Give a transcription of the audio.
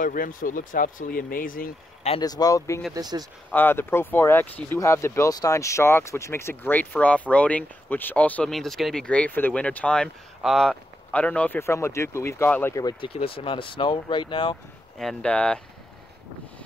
Rim, so it looks absolutely amazing. And as well, being that this is the Pro 4X, you do have the Bilstein shocks, which makes it great for off-roading, which also means it's going to be great for the winter time. I don't know if you're from Leduc, but we've got like a ridiculous amount of snow right now, and